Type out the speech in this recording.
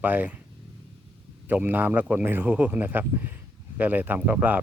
ไป จมน้ำแล้วคนไม่รู้นะครับ ก็เลยทำคร่าวๆ